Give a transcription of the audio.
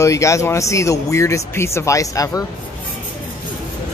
So you guys want to see the weirdest piece of ice ever?